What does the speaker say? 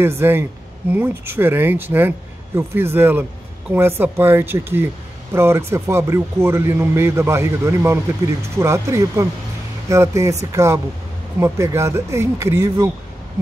Desenho muito diferente, né? Eu fiz ela com essa parte aqui para a hora que você for abrir o couro ali no meio da barriga do animal, não ter perigo de furar a tripa. Ela tem esse cabo com uma pegada incrível.